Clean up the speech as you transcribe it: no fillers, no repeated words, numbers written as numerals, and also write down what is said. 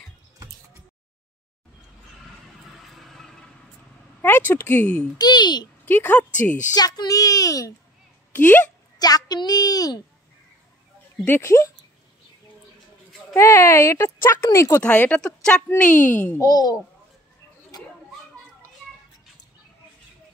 এই ছুটকি, কি কি খাচ্ছিস? চাটনি। কি চাটনি? দেখি। এই এটা চাটনি কোথায়? এটা তো চাটনি। ও।